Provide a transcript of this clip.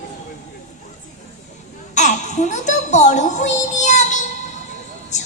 এখনো তো বড় হইনি আমি।